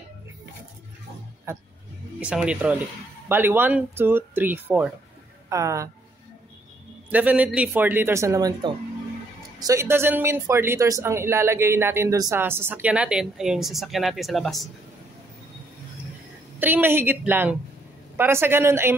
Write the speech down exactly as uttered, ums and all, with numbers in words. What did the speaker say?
At isang litro ulit. Bali, one, two, three, four. Uh, definitely four liters na naman ito. So it doesn't mean four liters ang ilalagay natin dun sa sasakyan natin. Ayun, yung sasakyan natin sa labas. three mahigit lang. Para sa ganun ay